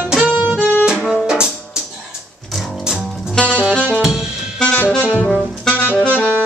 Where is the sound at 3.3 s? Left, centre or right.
Left.